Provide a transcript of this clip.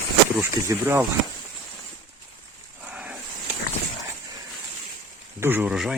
Трошки зібрав. Дуже урожай.